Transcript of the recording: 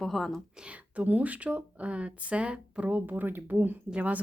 Погано, тому що це про боротьбу. Для вас.